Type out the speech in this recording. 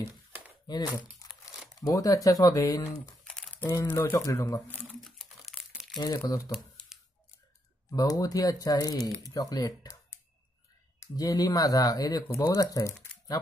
ये देखो, बहुत अच्छा स्वाद है इन दो चॉकलेटों का। ये देखो दोस्तों, बहुत ही अच्छा है चॉकलेट जेली माझा। ये देखो, बहुत अच्छा है।